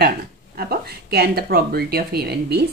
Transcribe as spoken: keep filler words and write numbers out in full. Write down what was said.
ആണ്. അപ്പോൾ can the probability of event be?